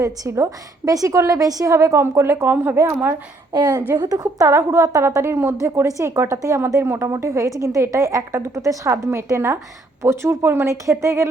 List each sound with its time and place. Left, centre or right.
0.0 s a woman's voice: right
3.5 s a woman's voice: right
4.1 s a woman's voice: right
10.8 s a woman's voice: right